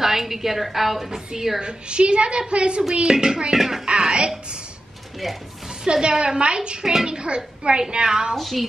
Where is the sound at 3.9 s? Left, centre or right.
Right.